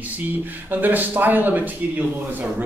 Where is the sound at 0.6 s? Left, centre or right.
Right.